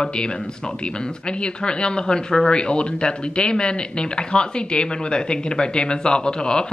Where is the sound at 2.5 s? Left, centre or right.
Left.